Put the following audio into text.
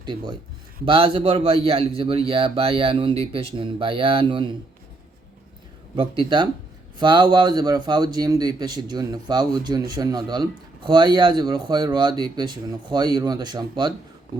একটি বই। বা জবর বা, ইয়া আলিফ জবর ইয়া, বা ইয়া নুন দুই পেশ নুন, বায়ানুন বক্তৃতা। ফা ওয়াও জবর ফাও, জিম দুই পেশ জুন, ফাও জুন সৈন্যদল। খয় ইয়া জবর খয়, র দুই পেশ রুন, খয় রুন সম্পদ।